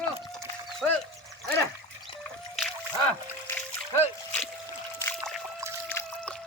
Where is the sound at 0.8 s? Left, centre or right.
Centre.